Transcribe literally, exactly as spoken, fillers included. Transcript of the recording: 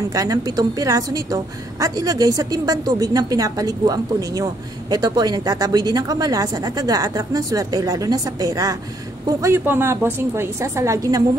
Ka ng pitong piraso nito at ilagay sa timban tubig ng pinapaliguan po ninyo. Ito po ay nagtataboy din ng kamalasan at taga-attract ng swerte lalo na sa pera. Kung kayo po mga bossing ko ay isa sa lagi na